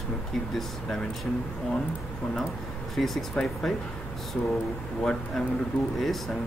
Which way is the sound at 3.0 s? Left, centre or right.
Centre.